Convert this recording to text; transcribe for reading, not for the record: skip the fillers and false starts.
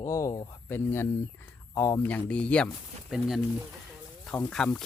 เป็นเงินออมอย่างดีเยี่ยม เป็นเงิน ทองคำ